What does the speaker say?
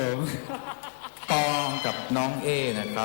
ปองกับน้องเอนะครับ